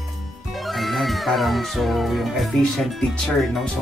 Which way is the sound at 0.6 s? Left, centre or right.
Centre.